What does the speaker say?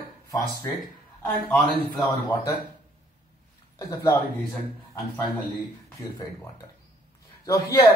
Phosphate and orange flower water as the flowering agent, and finally purified water. So here